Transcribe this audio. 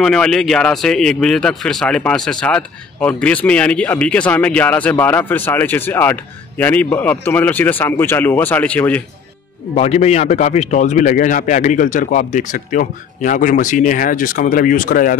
होने वाली है 11 से 1 बजे तक, फिर 5:30 से 7, और ग्रीष्म यानी कि अभी के समय में 11 से 12, फिर 6:30 से 8, यानी अब तो मतलब सीधा शाम को ही चालू होगा 6:30 बजे। बाकी भाई यहाँ पे काफ़ी स्टॉल्स भी लगे हैं जहाँ पे एग्रीकल्चर को आप देख सकते हो। यहाँ कुछ मशीनें हैं जिसका मतलब यूज़ करा जाता है।